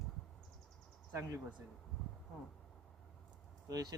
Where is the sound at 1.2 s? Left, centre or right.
Right.